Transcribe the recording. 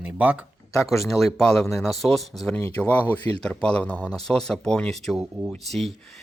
Бак. Також зняли паливний насос. Зверніть увагу, фільтр паливного насоса повністю у цій